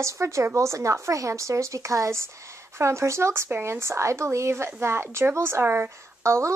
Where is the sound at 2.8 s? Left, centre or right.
Right.